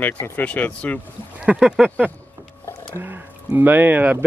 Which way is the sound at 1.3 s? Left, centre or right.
Centre.